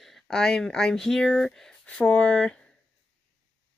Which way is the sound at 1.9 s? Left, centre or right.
Left.